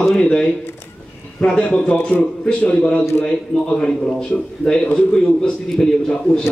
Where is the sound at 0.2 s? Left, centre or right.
Centre.